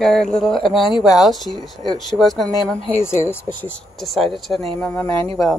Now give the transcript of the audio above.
Our little Emmanuel, she was going to name him Jesus, but she's decided to name him Emmanuel.